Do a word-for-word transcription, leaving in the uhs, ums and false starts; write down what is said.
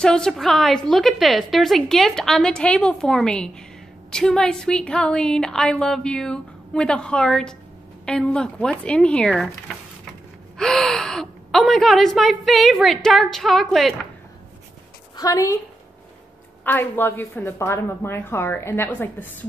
So surprised. Look at this. There's a gift on the table for me. To my sweet Colleen, I love you, with a heart. And look what's in here. Oh my God, it's my favorite dark chocolate. Honey, I love you from the bottom of my heart. And that was like the